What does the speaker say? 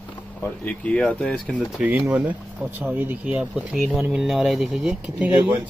और एक ये आता है, इसके अंदर 3 in 1 है। अच्छा, ये देखिए आपको 3 in 1 मिलने वाला है। देख लीजिए कितने का ये?